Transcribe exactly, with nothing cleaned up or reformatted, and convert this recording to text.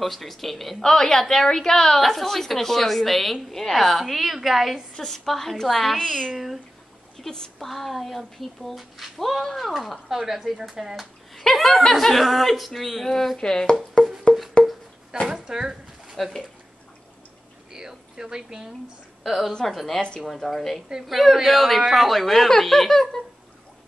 Posters came in. Oh yeah, there we go. That's what she's That's always the gonna show coolest you. thing. Yeah. I see you guys. It's a spy I glass. see you. You can spy on people. Wow. Oh, that's in your head. You touched me. Okay. That was dirt. Okay. Ew, jelly beans. Uh oh, those aren't the nasty ones, are they? They probably You know they are. probably will be.